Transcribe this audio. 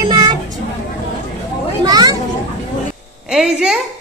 এই যে।